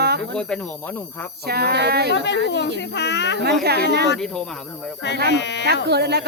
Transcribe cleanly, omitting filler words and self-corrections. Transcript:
ทุกคนเป็นห่วงหมอหนุ่มครับ ใช่ ก็เป็นห่วงสิคะ มันจะ ทุกคนที่โทรมาหาหมอหนุ่ม ใช่แล้ว ถ้าเกิดอะไร